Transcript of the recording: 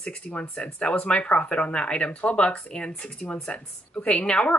61 cents. That was my profit on that item, 12 bucks and 61 cents. Okay, now we're